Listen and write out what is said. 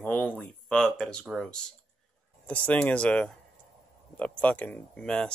Holy fuck, that is gross. This thing is a fucking mess.